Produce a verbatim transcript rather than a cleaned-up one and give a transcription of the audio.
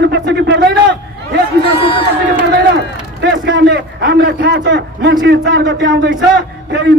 पर्छ कि पर्दैन? यस विषय सोच्नुपर्छ कि पर्दैन? त्यस कारणले हामीलाई थाहा छ मङ्सिर चार गते आउँदैछ फेरि।